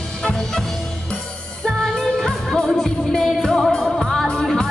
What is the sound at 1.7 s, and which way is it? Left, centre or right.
Music, centre.